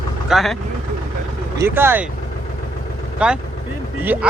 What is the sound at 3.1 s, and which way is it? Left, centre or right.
Speech, centre.